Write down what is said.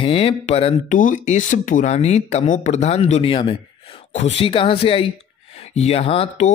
हैं, परंतु इस पुरानी तमोप्रधान दुनिया में खुशी कहां से आई? यहां तो